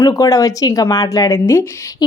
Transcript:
కూడా వచ్చి ఇంకా మాట్లాడింది.